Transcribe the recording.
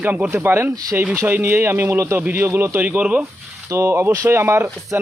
Income করতে পারেন, সেই বিষয় নিয়েই আমি মূলত ভিডিওগুলো তৈরি করব। তো অবশ্যই আমার।